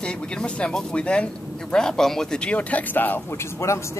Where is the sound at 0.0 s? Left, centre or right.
Centre.